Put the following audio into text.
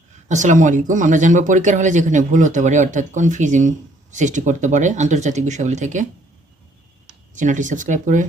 আসসালামু আলাইকুম। আমরা জানবো পরীক্ষার হলে যেখানে ভুল হতে পারে, অর্থাৎ কনফিউজিং সৃষ্টি করতে পারে আন্তর্জাতিক বিষয়াবলী থেকে। চ্যানেলটি সাবস্ক্রাইব করে।